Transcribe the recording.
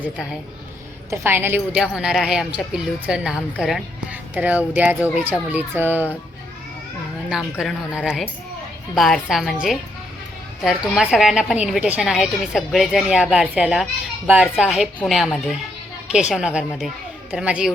वाजत आहे. तर फायनली उद्या होणार आहे आमच्या पिल्लूचं नामकरण. तर उद्या जोबाईच्या मुलीचं नामकरण होणार आहे, बारसा म्हणजे. तर तुम्हा सगळ्यांना पण इन्व्हिटेशन आहे, तुम्ही सगळेजण या बारस्याला. बारसा आहे पुण्यामध्ये, केशवनगरमध्ये. तर माझी.